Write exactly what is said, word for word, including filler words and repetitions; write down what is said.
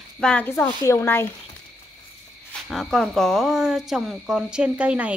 Và cái giò kiều này à, còn có trồng, còn trên cây này.